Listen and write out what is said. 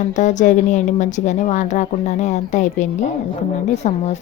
అంతా జరిగినాయండి మంచిగానే, వాన రాకుండానే అంతా అయిపోయింది అనుకున్నాండి. సమోసా.